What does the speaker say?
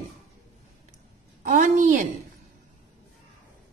Onion.